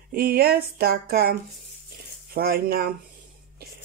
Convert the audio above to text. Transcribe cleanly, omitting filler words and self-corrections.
I jest taka fajna.